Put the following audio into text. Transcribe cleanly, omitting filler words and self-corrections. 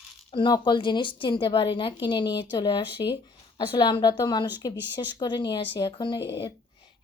নকল জিনিস চিনতে পারি না, কিনে নিয়ে চলে আসি। আসলে আমরা তো মানুষকে বিশ্বাস করে নিয়ে আসি। এখন।